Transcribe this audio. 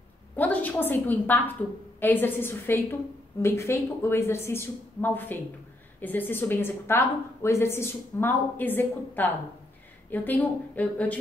Quando a gente conceitua impacto, é exercício feito, bem feito ou exercício mal feito. Exercício bem executado ou exercício mal executado. Eu tive